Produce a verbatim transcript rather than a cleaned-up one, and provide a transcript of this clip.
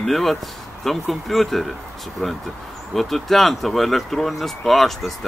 Vat tam kompiutery, supranti. Va tu ten, tavo elektroninis paštas.